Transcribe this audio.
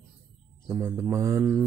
Teman-teman,